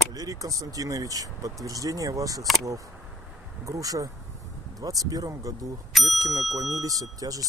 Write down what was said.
Валерий Константинович, подтверждение ваших слов. Груша. В 21 году ветки наклонились от тяжести.